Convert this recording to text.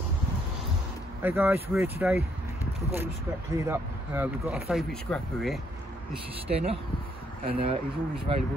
Hey guys, we're here today. We've got all the scrap cleared up. We've got our favourite scrapper here. This is Stenner, and he's always available.